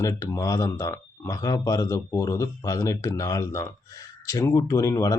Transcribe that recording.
18 மாதம் தான். மகாபாரத போர் வந்து 18 நாள் தான். செங்குட்டுவனின் வட.